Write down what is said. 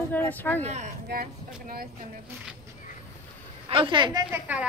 Go to Target. Okay.